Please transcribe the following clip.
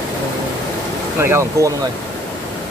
Cái này rau càng cua mọi người.